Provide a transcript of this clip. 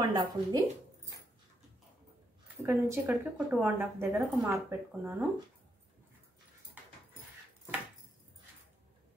2.5 ఉంది. ఇక్కడ నుంచి ఇక్కడికి ఒక 2.5 దగ్గర ఒక మార్క్ పెట్టుకున్నాను.